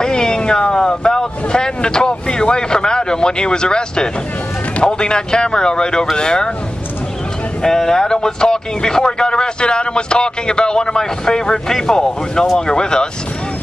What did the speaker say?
Being about 10 to 12 feet away from Adam when he was arrested, holding that camera right over there. And Adam was talking, before he got arrested, Adam was talking about one of my favorite people who's no longer with us.